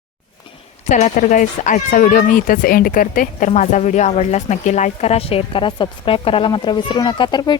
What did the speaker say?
चला तर गाईस, आजचा व्हिडिओ मी इथंच एंड करते. तर माझा व्हिडिओ आवडल्यास नक्की लाईक करा, शेअर करा, सबस्क्राईब करायला मात्र विसरू नका. तर भेट.